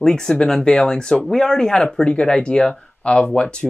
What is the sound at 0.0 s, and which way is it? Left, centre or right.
Speech, centre.